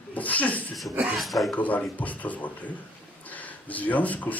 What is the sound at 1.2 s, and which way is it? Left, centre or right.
Speech, centre.